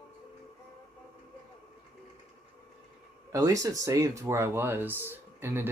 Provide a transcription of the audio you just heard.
At least it saved where I was, and it